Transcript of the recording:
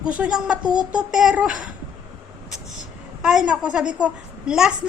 Gusto niyang matuto pero ay nako, sabi ko, last.